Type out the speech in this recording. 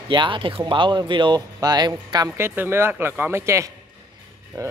Giá thì không báo video và em cam kết với mấy bác là có máy che.